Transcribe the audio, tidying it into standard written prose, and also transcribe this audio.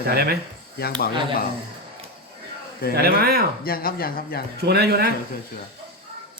จ่ายได้ไหม ยังเปล่ายังเปล่า จ่ายได้ไหมอ่ะ ยังครับยังครับยัง ชัวร์นะชัวร์นะ ชัวร์ชัวร์ชัวร์